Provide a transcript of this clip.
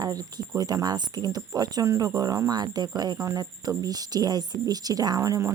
আর কি কইতাম, আজকে কিন্তু প্রচণ্ড গরম। আর দেখো এখন এত বৃষ্টি আইছে, বৃষ্টিটা আমার মনে।